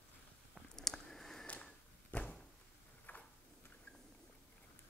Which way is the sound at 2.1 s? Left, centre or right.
Left.